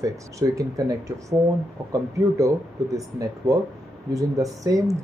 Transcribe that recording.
So you can connect your phone or computer to this network using the same